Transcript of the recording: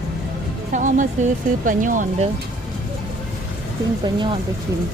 ถ้าเอามาซื้อ ซื้อปลาย่อนเด้อ ปิ้งปลาย่อนไปกิน